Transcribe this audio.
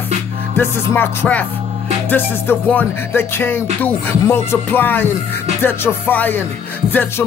This is my craft. This is the one that came through, multiplying, detrifying, detrimental.